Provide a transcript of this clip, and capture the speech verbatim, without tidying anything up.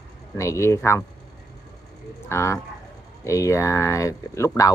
này kia không. Đó. Thì à, lúc đầu.